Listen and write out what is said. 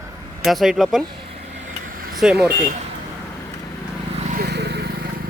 ह्या साईडला पण सेम वर्किंग.